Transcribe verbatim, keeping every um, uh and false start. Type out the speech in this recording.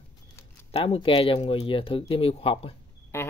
tám mươi k cho người thử tìm hiểu khoa học. A.